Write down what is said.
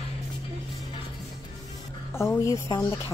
Oh, you found the